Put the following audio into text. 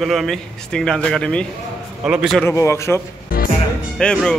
গ'লোঁ আমি sting dance academy. অলপ পিছত হ'ব ৱৰ্কশ্বপ। হে ব্ৰ।